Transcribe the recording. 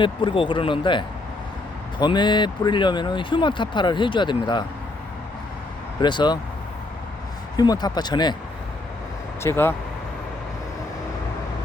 뿌리고 그러는데 봄에 뿌리려면은 휴먼 타파를 해줘야 됩니다. 그래서 휴먼 타파 전에 제가